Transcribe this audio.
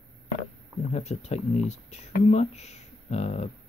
You don't have to tighten these too much.